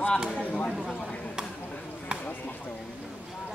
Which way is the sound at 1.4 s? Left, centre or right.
Centre.